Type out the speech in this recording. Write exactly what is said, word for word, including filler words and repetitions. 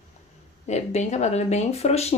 É bem cavado, ela é bem frouxinha.